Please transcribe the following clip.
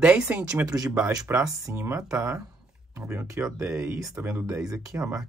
10 centímetros de baixo pra cima, tá? Eu venho aqui, ó, 10, tá vendo 10 aqui, ó,